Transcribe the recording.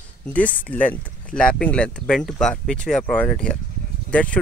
This length, lapping length, bent bar which we have provided here, that should